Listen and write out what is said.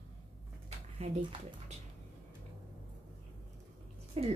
Adequate.